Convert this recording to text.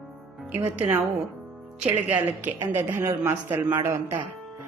ಇವತ್ತು ನಾವು ಚಳಿಗಾಲಕ್ಕೆ ಅಂದರೆ ಧನುರ್ಮಾಸದಲ್ಲಿ ಮಾಡುವಂಥ